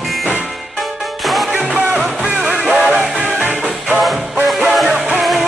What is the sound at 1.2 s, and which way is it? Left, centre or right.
Music, centre.